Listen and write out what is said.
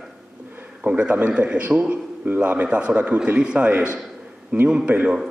Concretamente Jesús, la metáfora que utiliza es: ni un pelo.